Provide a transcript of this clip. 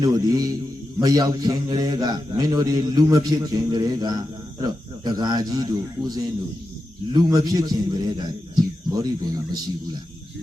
တို့ဒီမရောက်ခင်ကလေးကမင်းတို့ဒီလူမဖြစ်ခင်ကလေးကအဲ့တော့ဒကာကြီးတို့ဦးဇင်းတို့လူမဖြစ်ခင်ကလေးကဒီဗောဓိပင်ကမရှိဘူးလား။